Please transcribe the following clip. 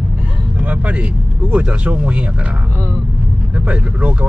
でもやっぱり動いたら消耗品やから、やっぱり老化。